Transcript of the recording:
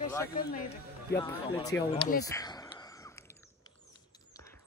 Yep, let's see how it goes.